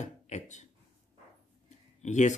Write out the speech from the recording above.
H. ये।